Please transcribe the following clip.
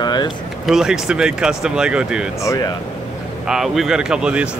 Guys. Who likes to make custom Lego dudes? Oh yeah. We've got a couple of these.